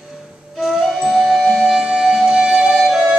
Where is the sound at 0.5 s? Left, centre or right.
Centre.